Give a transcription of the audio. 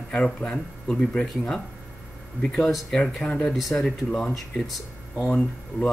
Aeroplan will be breaking up because Air Canada decided to launch its own